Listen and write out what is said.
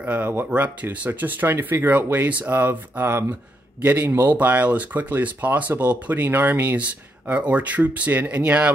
what we're up to. So just trying to figure out ways of getting mobile as quickly as possible, putting armies or troops in. And yeah, I